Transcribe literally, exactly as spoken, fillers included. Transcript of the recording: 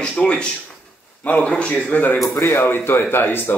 Štulić, malo drukčije izgleda nego prije, ali to je ta ista.